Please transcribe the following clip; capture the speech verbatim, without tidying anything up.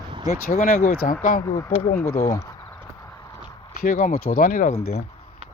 그 최근에 그 잠깐 그 보고 온 것도 피해가 뭐 조단이라던데.